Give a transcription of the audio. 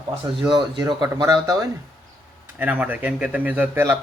પાછો zero zero cut મરાવતા હોય ને એના માટે, કેમ કે તમે જો પહેલાં.